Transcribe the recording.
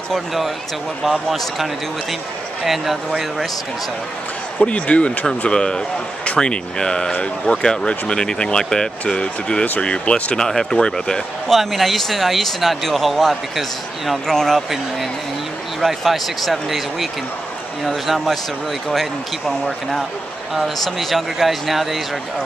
According to what Bob wants to kind of do with him and the way the race is going to set up. What do you do in terms of a training, workout regimen, anything like that to do this? Are you blessed to not have to worry about that? Well, I mean, I used to not do a whole lot because, you know, growing up and you ride 5, 6, 7 days a week, and, you know, there's not much to really go ahead and keep on working out. Some of these younger guys nowadays are